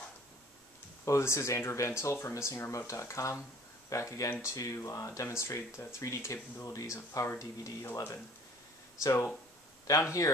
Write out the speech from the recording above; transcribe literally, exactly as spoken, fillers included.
Hello, this is Andrew Van Til from missing remote dot com, back again to uh, demonstrate the three D capabilities of Power D V D eleven. So down here